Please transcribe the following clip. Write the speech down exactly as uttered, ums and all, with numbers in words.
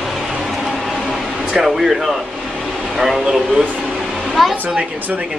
It's kind of weird, huh? Our own little booth. And so they can so they can.